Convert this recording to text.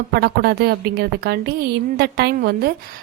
படக்கூடாது அப்படிங்கிறதுக்காண்டி இந்த டைம் வந்து.